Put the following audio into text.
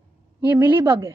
ये मिलीबग है।